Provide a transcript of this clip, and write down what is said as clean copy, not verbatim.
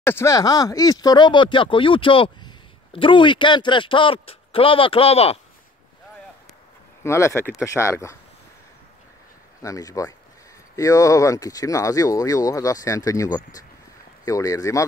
Sve, ha? Isto robot jako jučo, drugi kentre start, klava, klava. Na, lefeküdt a sárga. Nem is baj. Jó van, kicsi. Na, az jó, jó, az azt jelenti, hogy nyugodt. Jól érzi magát.